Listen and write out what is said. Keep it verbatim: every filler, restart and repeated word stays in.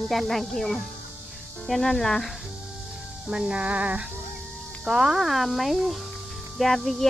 Chanh đang kêu mình, cho nên là mình à, có mấy ra video.